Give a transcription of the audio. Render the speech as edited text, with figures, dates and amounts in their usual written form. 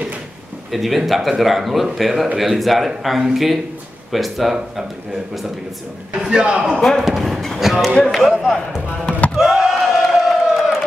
È diventata Granule per realizzare anche questa applicazione.